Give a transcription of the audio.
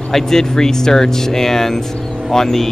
I did research, and on the